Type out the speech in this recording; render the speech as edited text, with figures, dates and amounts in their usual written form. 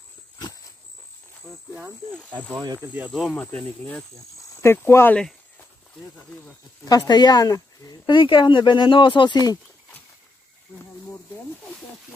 Pues antes. Ay, voy, aquel día dos maté en la iglesia. ¿De cuáles? Castellana. Sí. Así que es venenoso, sí. Pues al morder, tal vez.